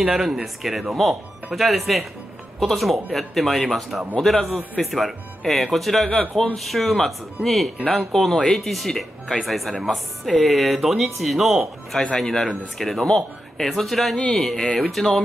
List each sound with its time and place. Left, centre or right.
0.0 s speech: centre
12.2 s speech: centre